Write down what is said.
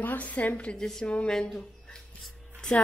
Sempre desse momento.